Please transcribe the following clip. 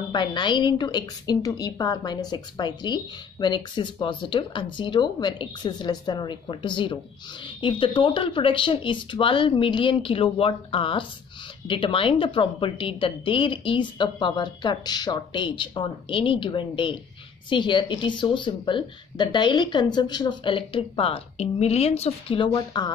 By 9 into x into e power minus x by 3 when x is positive and 0 when x is less than or equal to 0. If the total production is 12 million kilowatt hours, determine the probability that there is a power cut shortage on any given day. See here, it is so simple. The daily consumption of electric power in millions of kilowatt hours.